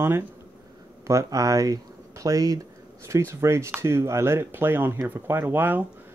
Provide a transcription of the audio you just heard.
On it, but I played Streets of Rage 2. I let it play on here for quite a while.